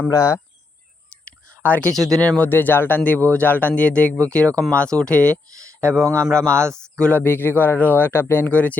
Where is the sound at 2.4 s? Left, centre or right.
Left.